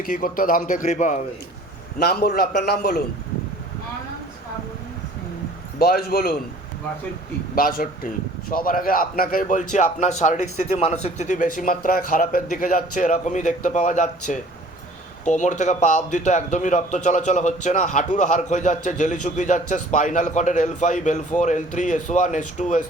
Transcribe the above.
কি করতে ধাম থেকে কৃপা হবে। নাম বলুন, আপনার নাম বলুন। আমার নাম শ্রাবণী সেন। বয়স বলুন। 62। 62। সবার আগে আপনাকেই বলছি, আপনার শারীরিক স্থিতি, মানসিক স্থিতি বেশি মাত্রায় খারাপের দিকে যাচ্ছে, এরকমই দেখতে পাওয়া যাচ্ছে। কোমর থেকে পা অবধি তো একদমই রক্ত চলাচল হচ্ছে না, হাঁটুর হাড় ক্ষয়ে যাচ্ছে, জেলি শুকিয়ে যাচ্ছে, spinal কর্ডের L5, L4, L3, S1, S2, S।